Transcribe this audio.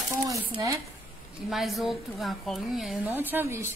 Botões, né? E mais outro, uma colinha, eu não tinha visto.